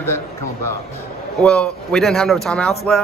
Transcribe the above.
Did that come about? Well, we didn't have no timeouts left.